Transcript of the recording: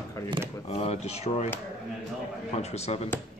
Card of your deck with. Destroy. Punch for 7.